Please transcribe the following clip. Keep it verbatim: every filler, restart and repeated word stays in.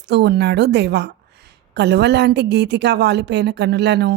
ఉన్నాడు దేవా. కలువలాంటి గీతిక వాలిపోయిన కనులను.